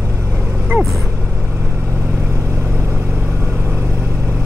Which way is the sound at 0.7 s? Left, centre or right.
Right.